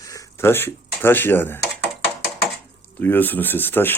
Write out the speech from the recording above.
Taş, taş yani. Duyuyorsunuz sesi, taş.